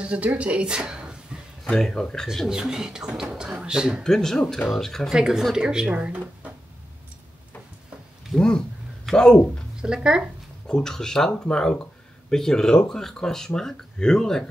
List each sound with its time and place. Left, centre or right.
0.0 s a woman's voice: centre
1.6 s speech: centre
2.5 s speech: centre
4.0 s speech: centre
5.1 s speech: centre
8.4 s speech: centre
9.8 s speech: centre
10.7 s speech: centre